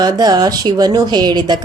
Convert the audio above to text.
ಶಿವನು ಹೇಳಿದ.